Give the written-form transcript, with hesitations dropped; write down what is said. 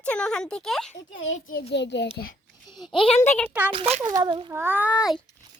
ওখান থেকে এখান থেকে কাক দেখা যাবে ভাই।